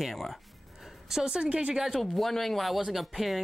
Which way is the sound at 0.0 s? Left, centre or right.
Centre.